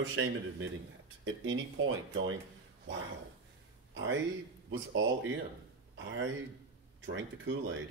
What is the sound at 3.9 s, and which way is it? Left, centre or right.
A man's voice, right.